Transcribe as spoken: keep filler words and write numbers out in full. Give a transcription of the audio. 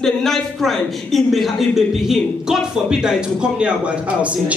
The knife crime, it may, it may be him. God forbid that it will come near our house in.